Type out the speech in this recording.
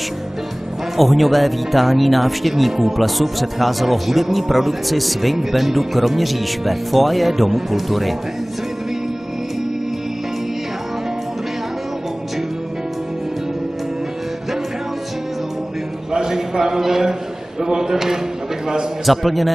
Ohňové vítání návštěvníků plesu předcházelo hudební produkci swing bandu Kroměříž ve foyer Domu kultury. Vážení pánové, dovolte mi, abych vás Zaplněné.